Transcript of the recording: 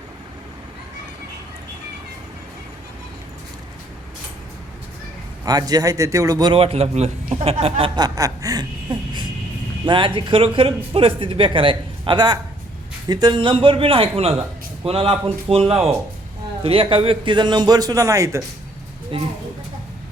आज जे आहे ते तेवढं बरं वाटलं आपलं. नाही आजी, खरोखर परिस्थिती बेकार आहे. आता इथं नंबर बी नाही कोणाचा, कोणाला आपण फोन लावावं तर एका व्यक्तीचा नंबर सुद्धा नाही इथं.